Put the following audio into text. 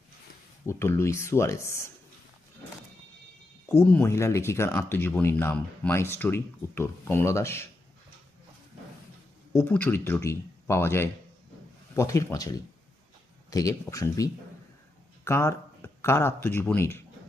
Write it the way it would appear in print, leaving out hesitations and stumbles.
উত্তর Luis Suarez. কোন মহিলা লেখিকার আত্মজীবনীর নাম my story? উত্তর কমলা দাস। অপু চরিত্রটি পাওয়া যায় পথের পাঁচালী থেকে, অপশন বি। কার কার আত্মজীবনীর